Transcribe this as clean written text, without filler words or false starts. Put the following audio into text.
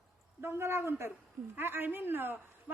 దొంగలాగా ఉంటారు. I mean.